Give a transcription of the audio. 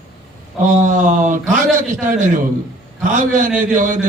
కావ్య కృష్ణారెడ్డి అనేవాళ్ళు. కావ్య అనేది ఎవరు?